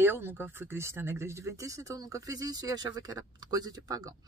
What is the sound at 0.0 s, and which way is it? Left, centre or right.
Speech, centre.